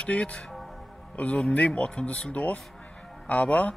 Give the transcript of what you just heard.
Steht, also ein Nebenort von Düsseldorf, aber